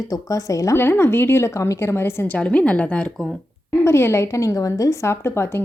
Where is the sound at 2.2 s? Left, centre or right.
Centre.